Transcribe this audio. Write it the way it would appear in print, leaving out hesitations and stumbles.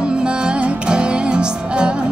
I can't stop.